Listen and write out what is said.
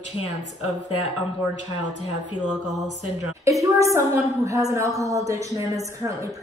Chance of that unborn child to have fetal alcohol syndrome. If you are someone who has an alcohol addiction and is currently